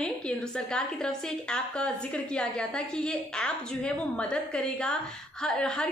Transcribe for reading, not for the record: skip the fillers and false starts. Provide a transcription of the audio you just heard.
केंद्र सरकार की तरफ से एक ऐप का जिक्र किया गया था कि ये ऐप जो है वो मदद करेगा हर